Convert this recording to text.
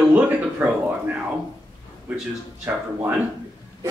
Look at the prologue now, which is chapter 1.